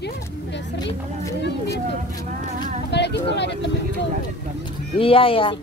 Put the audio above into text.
Udah sering seneng dia tuh. Apalagi kalau ada temen cowok. Iya ya.